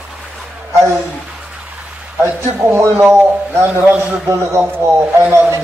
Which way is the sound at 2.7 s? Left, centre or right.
Right.